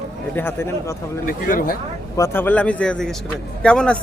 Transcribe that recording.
এটি হাতে নেন, কথা বলেন। কি করবো ভাই? কথা বললে আমি জিজ্ঞেস করি কেমন আছে।